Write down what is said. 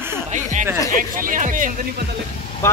भाई एक्चुअली यहाँ पे नहीं पता लगा।